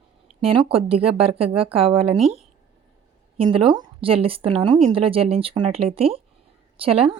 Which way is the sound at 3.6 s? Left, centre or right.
Centre.